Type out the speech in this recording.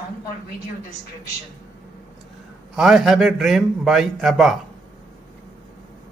Or video description. I Have a Dream by ABBA.